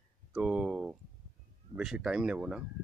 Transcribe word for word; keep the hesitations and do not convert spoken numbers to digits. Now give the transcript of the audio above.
তো বেশি টাইম নেব না।